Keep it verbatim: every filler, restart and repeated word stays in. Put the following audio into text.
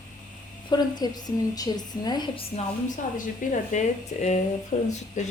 Fırın tepsimin içerisine hepsini aldım. Sadece bir adet e, fırın sütlacı.